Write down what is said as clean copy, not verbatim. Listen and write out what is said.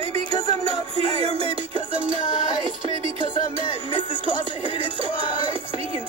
Maybe 'cause I'm naughty, or maybe 'cause I'm nice. Maybe 'cause I met Mrs. Claus and hit it twice. Sneaking.